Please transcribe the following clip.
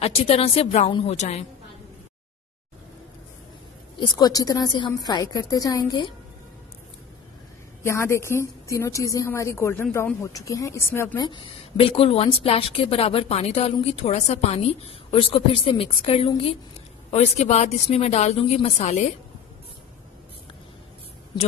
अच्छी तरह से ब्राउन हो जाएं। इसको अच्छी तरह से हम फ्राई करते जाएंगे। यहाँ देखें तीनों चीजें हमारी गोल्डन ब्राउन हो चुकी हैं। इसमें अब मैं बिल्कुल 1 स्प्लैश के बराबर पानी डालूंगी, थोड़ा सा पानी, और इसको फिर से मिक्स कर लूंगी। और इसके बाद इसमें मैं डाल दूंगी मसाले जो।